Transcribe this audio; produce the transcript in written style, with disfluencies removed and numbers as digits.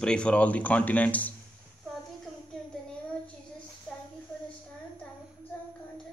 Pray for all the continents. Father, we come to you in the name of Jesus. Thank you for this time. Thank you for the content.